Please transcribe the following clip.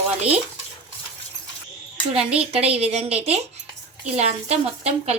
చూడండి, ఇక్కడ ఈ విధంగా అయితే ఇలా అంతా మొత్తం.